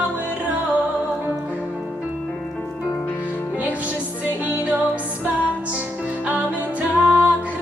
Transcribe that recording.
Rok. Niech wszyscy idą spać, a my tak.